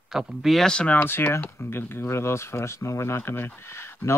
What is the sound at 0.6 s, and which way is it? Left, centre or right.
Speech, centre.